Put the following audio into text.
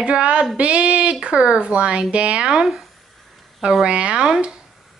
Draw a big curved line down, around,